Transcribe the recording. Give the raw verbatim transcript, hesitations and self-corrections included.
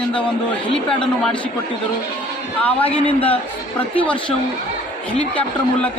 ಒಂದು ಹೆಲಿಪ್ಯಾಡನ್ನು ಮಾಡಿಸಿಕೊಟ್ಟಿದ್ದರು. ಆವಾಗಿನಿಂದ ಪ್ರತಿ ವರ್ಷವೂ ಹೆಲಿಕಾಪ್ಟರ್ ಮೂಲಕ.